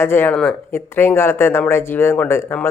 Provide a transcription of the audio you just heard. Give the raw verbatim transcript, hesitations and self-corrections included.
വ്യാജയാണെന്ന് ഇത്രയും കാലത്തെ നമ്മുടെ ജീവിതം കൊണ്ട് നമ്മൾ.